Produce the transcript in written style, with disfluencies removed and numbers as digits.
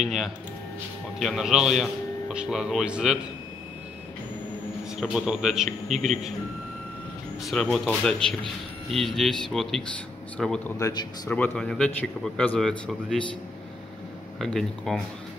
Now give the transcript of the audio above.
Вот я нажал, пошла ось Z, сработал датчик Y, сработал датчик, и здесь вот X, сработал датчик. Срабатывание датчика показывается вот здесь огоньком.